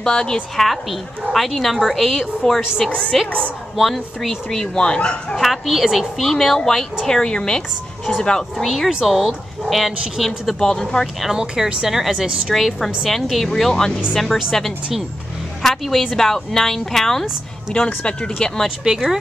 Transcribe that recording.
Bug is Happy, ID number A4661331. Happy is a female white terrier mix. She's about 3 years old, and she came to the Baldwin Park Animal Care Center as a stray from San Gabriel on December 17th. Happy weighs about 9 pounds. We don't expect her to get much bigger.